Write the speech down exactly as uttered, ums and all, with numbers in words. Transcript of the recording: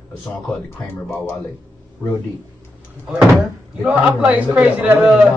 A song called The Kramer by Wale. Real deep. Okay. You know, I feel like it's crazy that uh.